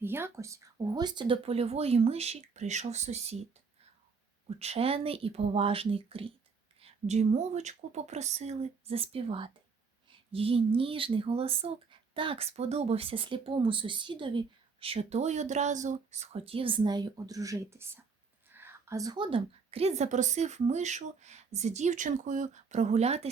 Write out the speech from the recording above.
Якось у гості до польової миші прийшов сусід, учений і поважний кріт. Дюймовочку попросили заспівати. Її ніжний голосок так сподобався сліпому сусідові, що той одразу схотів з нею одружитися. А згодом кріт запросив мишу з дівчинкою прогулятися.